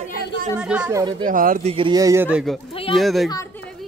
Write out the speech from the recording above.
इनके चेहरे पे हार दिख रही है, ये देखो, ये देखो।